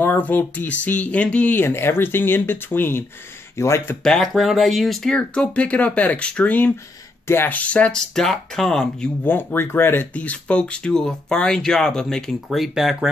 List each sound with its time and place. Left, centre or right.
0.0 s speech: left
1.6 s speech: left
4.0 s speech: centre
8.1 s speech: centre
9.2 s speech: left
10.1 s speech: centre